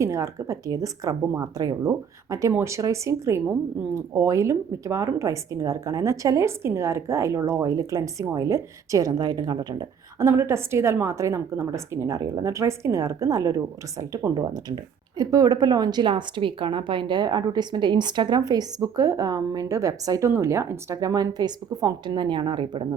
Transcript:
സ്കിന്നുകാർക്ക് പറ്റിയത് സ്ക്രബ്ബ് മാത്രമേ ഉള്ളൂ. മറ്റേ മോയ്സ്ചറൈസിങ് ക്രീമും ഓയിലും മിക്കവാറും ഡ്രൈ സ്കിന്നുകാർക്കാണ്. എന്നാൽ ചില സ്കിന്നുകാർക്ക് അതിലുള്ള oil, cleansing oil ചേരുന്നതായിട്ടും കണ്ടിട്ടുണ്ട്. അത് നമ്മൾ ടെസ്റ്റ് ചെയ്താൽ മാത്രമേ നമുക്ക് നമ്മുടെ സ്കിന്നിനെ അറിയുള്ളൂ. എന്നാൽ ഡ്രൈ സ്കിന്നുകാർക്ക് നല്ലൊരു റിസൾട്ട് കൊണ്ടുവന്നിട്ടുണ്ട്. ഇപ്പോൾ ഇവിടെ ഇപ്പോൾ ലോഞ്ച് ലാസ്റ്റ് വീക്കാണ്. അപ്പോൾ അതിന്റെ അഡ്വർടൈസ്മെൻറ്റ് ഇൻസ്റ്റാഗ്രാം, ഫേസ്ബുക്ക് ഉണ്ട്. വെബ്സൈറ്റൊന്നുമില്ല. ഇൻസ്റ്റാഗ്രാം ആൻഡ് ഫേസ്ബുക്ക് ഫോങ്ടൻ തന്നെയാണ് അറിയപ്പെടുന്നത്.